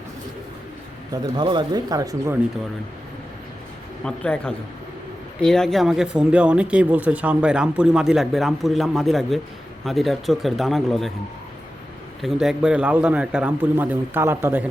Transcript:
যাদের ভালো লাগবে কালেকশন করে নিতে পারবেন, মাত্র 1000। এর আগে আমাকে ফোন দেওয়া অনেকেই বলছেন শাওন ভাই রামপুরি মাদি লাগবে, রামপুরি মাদি লাগবে। মাদিটার চোখের দানাগুলো দেখেন, এটা কিন্তু একবারে লাল দানার একটা রামপুরি মাদি, এবং কালারটা দেখেন।